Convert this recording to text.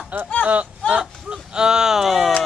Oh.